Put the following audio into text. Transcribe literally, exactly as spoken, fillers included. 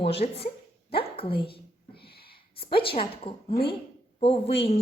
Ножиці та клей. Спочатку ми повинні